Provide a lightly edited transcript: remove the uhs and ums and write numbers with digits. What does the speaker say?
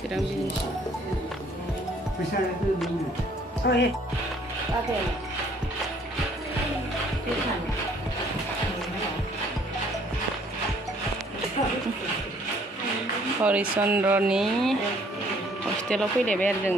चिरां बिजनि। हरिचन्द्रनि हस्टेलाव फैलायबाय आरो जों।